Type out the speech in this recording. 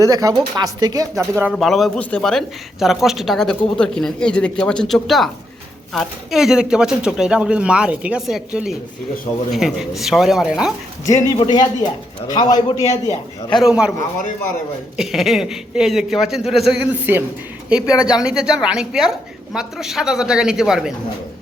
দেখাবো কাছ থেকে, যাতে করে আরো ভালোভাবে বুঝতে পারেন যারা কষ্টে টাকাতে কবুতর কিনেন। এই যে দেখতে পাচ্ছেন চোখটা, আর এই যে দেখতে পাচ্ছেন চোখটা, এটা আমাকে কিন্তু মারে, ঠিক আছে? অ্যাকচুয়ালি সবারই মারে ভাই। শহরে মারে না, যে নি বটি হ্যাঁ দিয়া, হাওয়াই বটি হ্যাঁ দিয়া, হ্যারো মারবো। আমারই মারে ভাই। এই দেখতে পাচ্ছেন দুটো চোখে কিন্তু সেম। এই পেয়ারটা যারা নিতে চান রানিং পেয়ার মাত্র 7,000 টাকা নিতে পারবেন।